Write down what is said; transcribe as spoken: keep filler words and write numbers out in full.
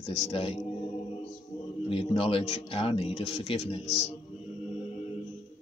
This day, we acknowledge our need of forgiveness.